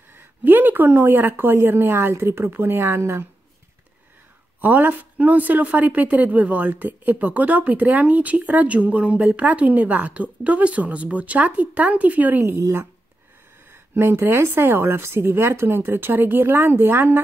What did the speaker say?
Vieni con noi a raccoglierne altri, propone Anna. Olaf non se lo fa ripetere due volte e poco dopo i tre amici raggiungono un bel prato innevato dove sono sbocciati tanti fiori lilla. Mentre Elsa e Olaf si divertono a intrecciare ghirlande, Anna